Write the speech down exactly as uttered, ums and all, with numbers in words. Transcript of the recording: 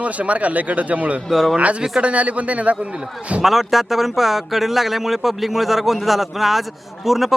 वर्ष मार खाल्लाय कडच्यामुळे. आज बी बरोबर, नक्कीच. कडने आली, पण त्याने दाखवून दिलं. मला वाटतं आतापर्यंत प- कडेला लागल्यामुळे पब्लिकमुळे जरा गोंधळ झाला, पण आज पूर्ण.